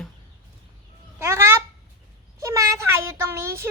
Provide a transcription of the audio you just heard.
นะครับ ที่มาถ่ายอยู่ตรงนี้ชื่อ